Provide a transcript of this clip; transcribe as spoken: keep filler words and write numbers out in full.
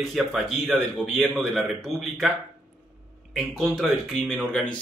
Fallida del gobierno de la República en contra del crimen organizado.